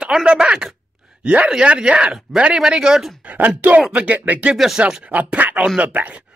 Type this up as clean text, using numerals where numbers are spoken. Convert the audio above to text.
On the back. Yeah. Very, very good. And don't forget to give yourselves a pat on the back.